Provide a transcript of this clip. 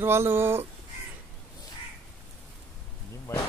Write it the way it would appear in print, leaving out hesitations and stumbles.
వాళ్ళు.